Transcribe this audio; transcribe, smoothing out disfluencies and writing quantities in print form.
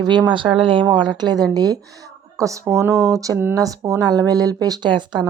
ఇవి మసాలాలు ఏమి వాడట్లేదండి. ఒక స్పూను, చిన్న స్పూన్ అల్లం వెల్లుల్లి పేస్ట్ వేస్తాను.